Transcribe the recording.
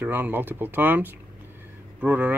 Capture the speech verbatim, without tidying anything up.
Around multiple times, brought around.